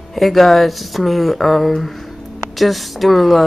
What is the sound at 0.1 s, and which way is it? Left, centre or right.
A woman's voice, centre.